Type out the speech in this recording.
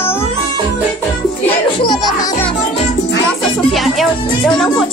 Nossa, Sofia, eu não vou.